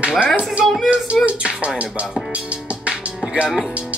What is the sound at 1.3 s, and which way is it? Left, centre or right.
Music, right.